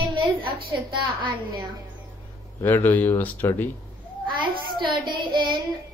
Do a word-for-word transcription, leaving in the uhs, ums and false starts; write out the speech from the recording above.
Name is Akshata Anya. Where do you study? I study in.